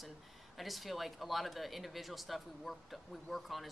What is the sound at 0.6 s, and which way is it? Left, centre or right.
Speech, centre.